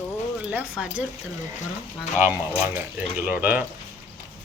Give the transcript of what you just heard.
ஊரில் ஃபஜர் தொழுவ போகிறோம். ஆமாம், வாங்க எங்களோட.